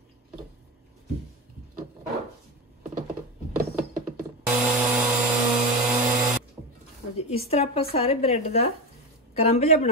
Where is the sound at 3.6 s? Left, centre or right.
Right.